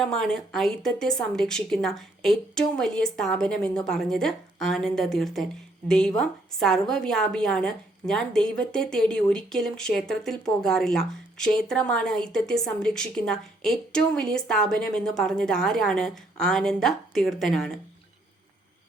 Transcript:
മാണ് അയിത്തത്തെ സംരക്ഷിക്കുന്ന ഏറ്റവും വലിയ സ്ഥാപനമെന്ന് പറഞ്ഞത് ആനന്ദതീർത്ഥൻ. ദൈവം സർവ്വവ്യാപിയാണ്. ഞാൻ ദൈവത്തെ തേടി ഒരിക്കലും ക്ഷേത്രത്തിൽ പോകാറില്ല. ക്ഷേത്രമാണ് അയിത്തത്തെ സംരക്ഷിക്കുന്ന ഏറ്റവും വലിയ സ്ഥാപനമെന്ന് പറഞ്ഞത് ആരാണ്? ആനന്ദ തീർത്ഥനാണ്.